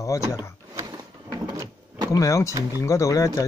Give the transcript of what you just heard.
開始行。咁響前邊嗰度咧就。